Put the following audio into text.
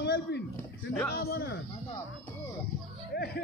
Melvin, tenda mana? Mantap.